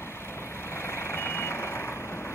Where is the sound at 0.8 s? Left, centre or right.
Left.